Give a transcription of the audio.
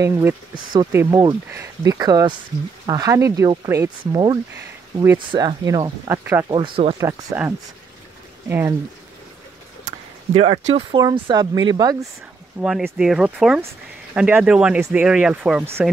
With sooty mold, because honeydew creates mold, which also attracts ants. And there are two forms of mealybugs. One is the root forms and the other one is the aerial forms. So